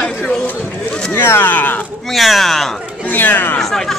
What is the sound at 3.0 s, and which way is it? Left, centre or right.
Speech, left.